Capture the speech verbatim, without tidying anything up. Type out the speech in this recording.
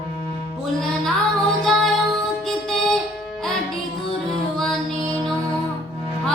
بھل نہ ہو جائیو کتے ایڈی قربانی نوں۔